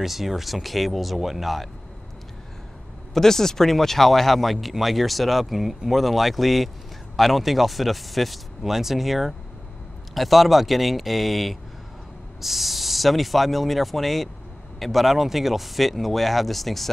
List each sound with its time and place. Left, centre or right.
0.0 s speech: centre
3.2 s speech: centre